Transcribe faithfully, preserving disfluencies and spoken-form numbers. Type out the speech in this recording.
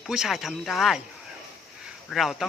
ผู้ชายทำได้ เราต้อง